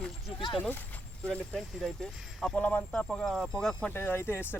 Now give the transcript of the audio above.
చూపిస్తాను చూడండి ఫ్రెండ్స్. ఇదైతే ఆ పొలం అంతా పొగాకు పంట అయితే వేస్తారు.